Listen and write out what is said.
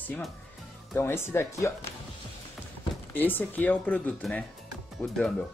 Cima. Então esse daqui, ó, esse aqui é o produto, né? O dumbbell.